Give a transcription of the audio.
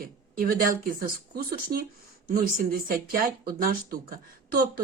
І виделки закусочні 0,75 одна штука. Тобто